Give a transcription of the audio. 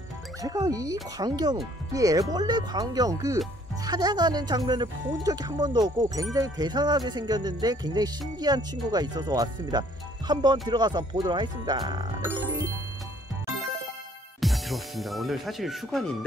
제가 이 광경, 이 애벌레 광경, 그 사냥하는 장면을 본 적이 한 번도 없고 굉장히 괴상하게 생겼는데 굉장히 신기한 친구가 있어서 왔습니다. 한번 들어가서 보도록 하겠습니다. Let's get it. 자, 들어왔습니다. 오늘 사실 휴관인데.